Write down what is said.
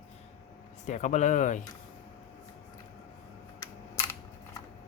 เสียบเข้าไปเลย